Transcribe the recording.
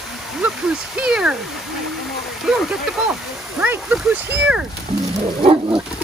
Look who's here. Boom, get the ball. Right, look who's here.